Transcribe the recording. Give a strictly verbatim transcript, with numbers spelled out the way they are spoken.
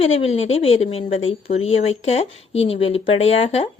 விரைவில் நிறைவேறும் என்பதை புரிய வைக்க இனி வெளிப்படையாக.